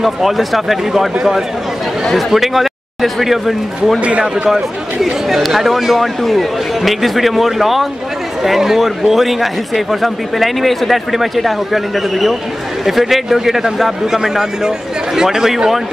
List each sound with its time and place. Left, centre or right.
0.0 s speech: centre
2.1 s a man's voice: centre